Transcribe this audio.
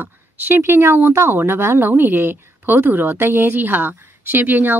ရှင်ပညာဝန်တကိုနပန်းလုံးနေတဲ့ဖိုးသူတော်တရေကြီးဟာရှင်ပညာ